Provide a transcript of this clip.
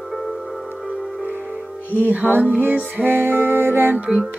He hung his head and prepared.